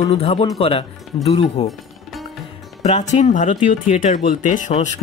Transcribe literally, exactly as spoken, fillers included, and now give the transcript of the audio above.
অনুধাবন করা দুরূহ। প্রাচীন ভারতীয় থিয়েটার বলতে সংস্কৃত।